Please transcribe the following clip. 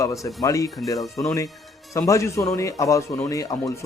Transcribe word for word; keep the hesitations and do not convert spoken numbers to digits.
Babasaheb Mali, Khanderao Sonawane, Sambhaji Sonawane, Aba Sonawane, Amol.